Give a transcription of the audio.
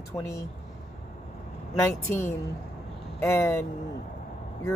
2019, and you're